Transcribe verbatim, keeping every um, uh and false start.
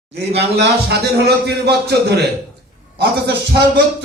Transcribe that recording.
এই বাংলা স্বাধীন হলো তিন বছর ধরে, অথচ সর্বত্র।